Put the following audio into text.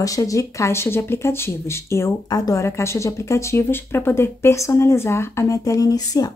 Gosta de caixa de aplicativos. Eu adoro a caixa de aplicativos para poder personalizar a minha tela inicial.